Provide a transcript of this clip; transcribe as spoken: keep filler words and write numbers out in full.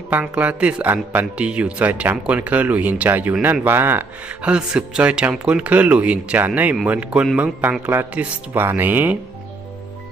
บังกลาเทศอันปันตีอยู่จอยแถมกวนเคอหลู่หินจาอยู่นั่นว่าเฮาสืบจอยแถมกวนเคอหลู่หินจาในเหมือนกวนเมืองบังกลาเทศว่าไหน။